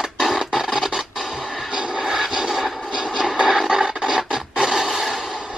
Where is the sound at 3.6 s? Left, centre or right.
Right.